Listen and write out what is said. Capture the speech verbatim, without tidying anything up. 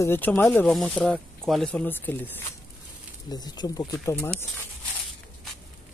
Les echo más, les voy a mostrar cuáles son los que les, les echo un poquito más.